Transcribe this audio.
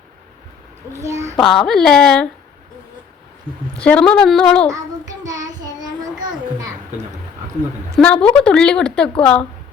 പാവല്ലേ? ഷെർമ തന്നോളൂ. നബൂക്ക് തുള്ളി കൊടുത്തേക്കുവാ.